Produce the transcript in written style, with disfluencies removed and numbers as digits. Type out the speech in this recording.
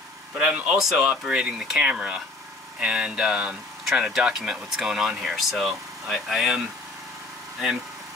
But I'm also operating the camera and trying to document what's going on here. So I am.